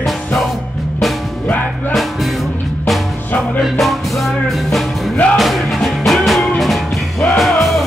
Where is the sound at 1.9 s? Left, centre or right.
Centre.